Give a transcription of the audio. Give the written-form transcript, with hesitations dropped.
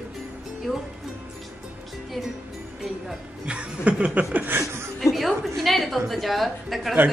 洋服着てる映画。なんか洋服着ないで撮ったじゃん。だから。